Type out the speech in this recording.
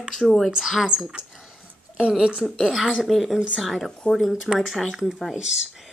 Droidz has it, and it hasn't made it inside according to my tracking device.